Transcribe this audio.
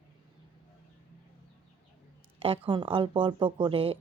এখন অল্প অল্প করে।